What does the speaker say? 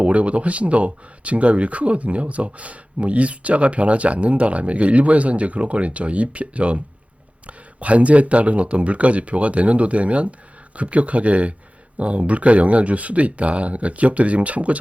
올해보다 훨씬 더 증가율이 크거든요. 그래서 뭐 이 숫자가 변하지 않는다라면, 이게 일부에서 이제 그런 걸 있죠. 관세에 따른 어떤 물가 지표가 내년도 되면 급격하게 물가에 영향을 줄 수도 있다. 그러니까 기업들이 지금 참고.